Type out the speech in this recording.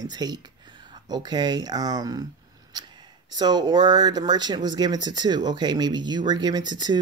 And take. Okay. So, or the merchant was given to two. Okay. Maybe you were given to two.